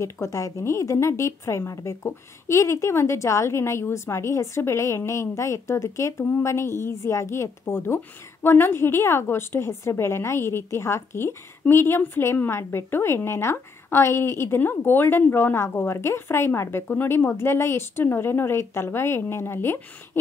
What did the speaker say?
ಇಟ್ಕೋತಾ ಇದ್ದೀನಿ. ಇದನ್ನು deep fry ಮಾಡಬೇಕು. ಈ ರೀತಿ ಒಂದು ಜಾಲರಿನ ಯೂಸ್ ಮಾಡಿ ಹೆಸರುಬೇಳೆ ಎಣ್ಣೆಯಿಂದ ಎತ್ತೋದಕ್ಕೆ ತುಂಬಾ ಈಸಿಯಾಗಿ ಎತ್ಬೋದು. ಒಂದೊಂದು ಹಿಡಿ ಆಗುವಷ್ಟು ಹೆಸರುಬೇಳೆನ ಈ ರೀತಿ ಹಾಕಿ ಮೀಡಿಯಮ್ ಫ್ಲೇಮ್ ಮಾಡಿಬಿಟ್ಟು ಎಣ್ಣೆನ ಇದನ್ನು ಗೋಲ್ಡನ್ ಬ್ರೌನ್ ಆಗೋವರೆಗೆ ಫ್ರೈ ಮಾಡಬೇಕು. ನೋಡಿ, ಮೊದಲೆಲ್ಲ ಎಷ್ಟು ನೊರೆ ನೊರೆ ಇತ್ತಲ್ವ ಎಣ್ಣೆನಲ್ಲಿ.